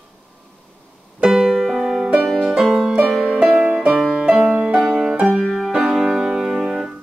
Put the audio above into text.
(no speech)